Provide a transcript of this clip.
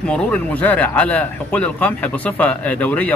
مرور المزارع على حقول القمح بصفة دورية.